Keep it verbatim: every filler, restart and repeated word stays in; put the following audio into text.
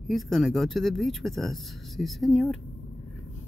He's gonna go to the beach with us. Si, senor.